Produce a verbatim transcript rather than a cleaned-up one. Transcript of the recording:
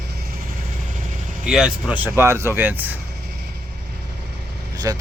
Jest, proszę bardzo, więc że